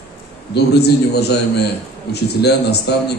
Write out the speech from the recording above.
Добрый день, уважаемые учителя, наставники.